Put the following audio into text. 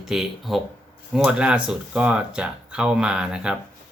ติ 6 งวดล่าสุดก็จะเข้ามานะครับ